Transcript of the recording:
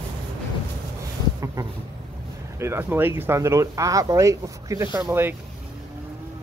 Right, that's my leg you standing on. Ah, my leg, my fucking this my leg.